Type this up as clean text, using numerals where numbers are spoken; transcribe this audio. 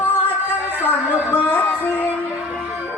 จังสอนลูกเบิดสิ้น